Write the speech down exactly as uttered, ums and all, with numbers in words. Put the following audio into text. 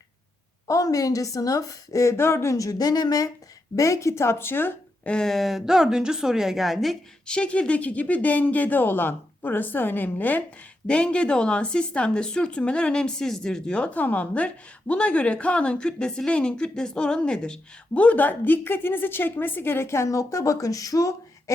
on birinci sınıf dördüncü deneme B kitapçığı dördüncü soruya geldik. Şekildeki gibi dengede olan, burası önemli. Dengede olan sistemde sürtünmeler önemsizdir diyor. Tamamdır. Buna göre K'nın kütlesi L'nin kütlesi oranı nedir? Burada dikkatinizi çekmesi gereken nokta bakın şu.